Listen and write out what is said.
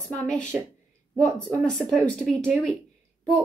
My mission? What am I supposed to be doing? But